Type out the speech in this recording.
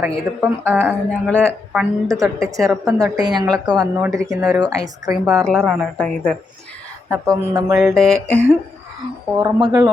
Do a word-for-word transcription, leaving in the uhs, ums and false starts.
ഇതിപ്പം ഞങ്ങൾ പണ്ട് തൊട്ട്, ചെറുപ്പം തൊട്ടേ ഞങ്ങളൊക്കെ വന്നുകൊണ്ടിരിക്കുന്ന ഒരു ഐസ്ക്രീം പാർലറാണ് കേട്ടോ ഇത്. അപ്പം നമ്മളുടെ ഓർമ്മകൾ.